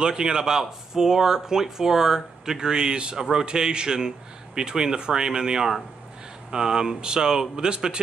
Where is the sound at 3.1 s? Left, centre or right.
Centre.